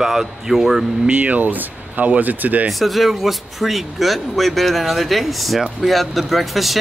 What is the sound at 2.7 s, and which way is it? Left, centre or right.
Speech, centre.